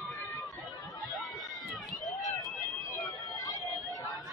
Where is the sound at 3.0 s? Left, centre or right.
Left.